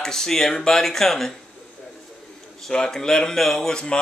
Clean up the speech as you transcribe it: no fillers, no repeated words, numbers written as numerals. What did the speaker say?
I can see everybody coming, so I can let them know with my